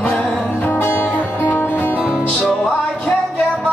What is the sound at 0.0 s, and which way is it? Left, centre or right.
Music, left.